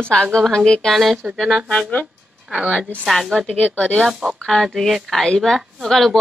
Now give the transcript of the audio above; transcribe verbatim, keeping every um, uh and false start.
ଶାଗ ଭାଙ୍ଗିକି ଆଣେ, ସଜନା ଶାଗ। ଆଉ ଆଜି ଶାଗ ଟିକେ କରିବା, ପଖାଳ ଟିକେ ଖାଇବା ସକାଳୁ।